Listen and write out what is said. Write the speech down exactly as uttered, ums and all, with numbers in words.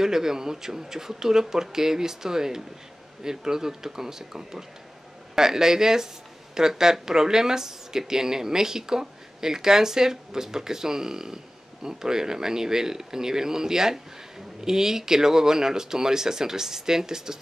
Yo le veo mucho, mucho futuro porque he visto el, el producto cómo se comporta. La idea es tratar problemas que tiene México, el cáncer, pues porque es un, un problema a nivel, a nivel mundial, y que luego, bueno, los tumores se hacen resistentes. Estos.